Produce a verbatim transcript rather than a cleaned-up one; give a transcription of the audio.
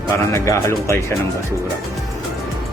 Parang naghahalongkay siya ng basura.